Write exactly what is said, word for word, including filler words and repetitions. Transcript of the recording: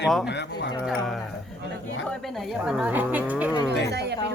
เพราะเออ ตะกี้ค่อยไปไหนยาปน้อย อืม ใจอย่าไป